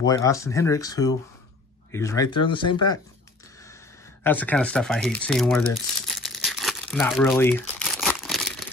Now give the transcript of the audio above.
Boy Austin Hendricks, who he's right there in the same pack. That's the kind of stuff I hate seeing where that's not really.